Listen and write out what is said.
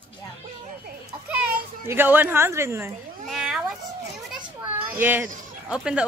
Yeah. Okay. You got 100 na. Now let's do this one. Yeah. Open the